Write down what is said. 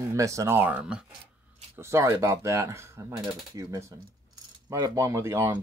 Miss an arm. So sorry about that. I might have a few missing. Might have one where the arm.